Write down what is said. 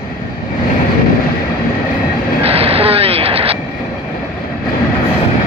3.